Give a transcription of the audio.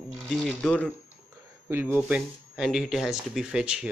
The door will be open and it has to be fetched here.